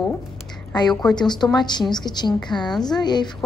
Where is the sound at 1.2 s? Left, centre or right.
Centre.